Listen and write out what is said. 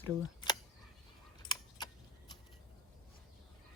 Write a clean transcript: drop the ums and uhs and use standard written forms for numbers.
Ruo.